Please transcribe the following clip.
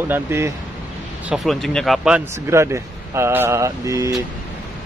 Nanti soft launchingnya kapan, segera deh di.